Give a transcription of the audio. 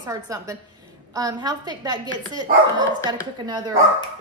Heard something. How thick that gets it. It's got to cook another.